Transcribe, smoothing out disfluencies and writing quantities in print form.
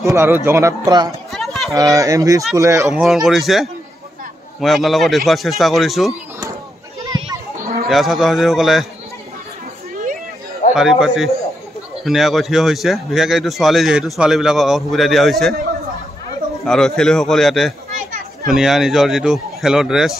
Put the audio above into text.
School আৰু জগন্নাথপাৰা MV স্কুলে অংশগ্ৰহণ কৰিছে। মই আপোনালোকক দেখুওৱাৰ চেষ্টা কৰিছোঁ। ইয়াৰ ছাত্ৰ ছাত্ৰীসকলে শাৰী পাতি ধুনীয়াকৈ থিয় হৈছে। বিশেষকৈ এইটো ছোৱালী, যিহেতু ছোৱালীবিলাকক আগত সুবিধা দিয়া হৈছে। আৰু খেলুৱৈসকল ইয়াতে ধুনীয়া নিজৰ যিটো খেলৰ ড্ৰেছ।